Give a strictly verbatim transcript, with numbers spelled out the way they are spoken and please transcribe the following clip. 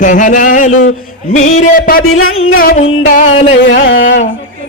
కహలాలు మీరే పదిలంగా ఉండాలయ్యా.